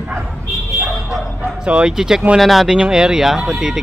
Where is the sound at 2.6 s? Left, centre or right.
Centre.